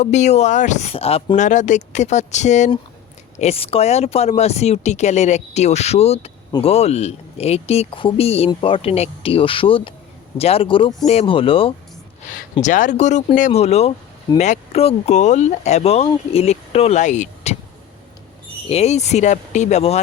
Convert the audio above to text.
Viewers, আপনারা দেখতে পাচ্ছেন স্কয়ার ফার্মাসিউটিক্যালের একটি ওষুধ গোল। এটি খুবই ইম্পর্টেন্ট একটি ওষুধ, যার গ্রুপ নেম হলো ম্যাক্রোগোল এবং ইলেকট্রোলাইট। এই সিরাপটি ব্যবহার।